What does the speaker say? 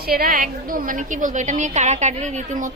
সেরা একদম, মানে কি বলবো, এটা নিয়ে কারাকারি রীতিমতো।